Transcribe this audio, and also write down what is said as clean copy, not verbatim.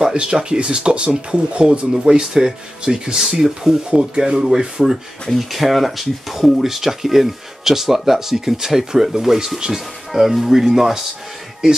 About this jacket is it's got some pull cords on the waist here, so you can see the pull cord going all the way through, and you can actually pull this jacket in just like that, so you can taper it at the waist, which is really nice. It's